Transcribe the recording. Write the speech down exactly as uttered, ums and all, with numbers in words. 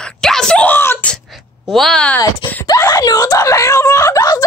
Guess what? What? There's a new tomato.